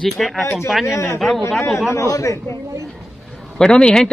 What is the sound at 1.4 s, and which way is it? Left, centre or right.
Speech, left.